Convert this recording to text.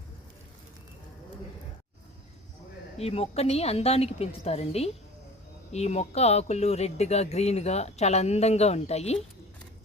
ఈ మొక్కని అందానికి పెంచుతారండి. ఈ మొక్క ఆకులు రెడ్గా గ్రీన్గా చాలా అందంగా ఉంటాయి.